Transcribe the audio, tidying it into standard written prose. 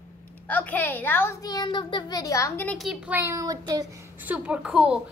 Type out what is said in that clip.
Okay, that was the end of the video. I'm gonna keep playing with this super cool.